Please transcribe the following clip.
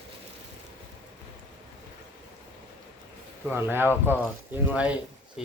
คั่วแล้วก็ทิ้งไว้